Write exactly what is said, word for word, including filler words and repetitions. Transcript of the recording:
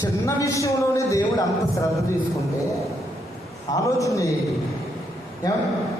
చిన్న విషయంలోనే దేవుడు అంత శ్రద్ధ తీసుకుంటే ఆలోచన చేయండి. ఏమండి?